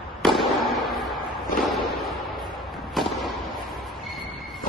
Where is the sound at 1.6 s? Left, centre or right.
Centre.